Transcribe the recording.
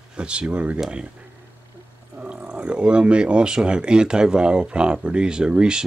Let's see, what do we got here? The oil may also have antiviral properties. A recent